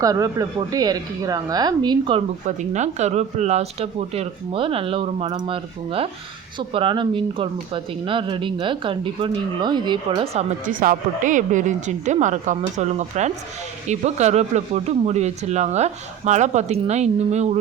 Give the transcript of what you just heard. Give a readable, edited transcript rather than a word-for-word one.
கருவேப்பிலை போட்டு இறக்கிக்கிறாங்க. மீன் குழம்புக்கு பார்த்திங்கன்னா கருவேப்பிலை லாஸ்ட்டாக போட்டு இறக்கும்போது நல்ல ஒரு மணமாக இருக்குங்க. சூப்பரான மீன் குழம்பு பார்த்திங்கன்னா ரெடிங்க. கண்டிப்பாக நீங்களும் இதே போல் சமைச்சு சாப்பிட்டு எப்படி இருந்துச்சுன்ட்டு மறக்காமல் சொல்லுங்கள் ஃப்ரெண்ட்ஸ். இப்போ கருவேப்பிலை போட்டு மூடி வச்சிடலாங்க. மழை பார்த்திங்கன்னா இன்னுமே.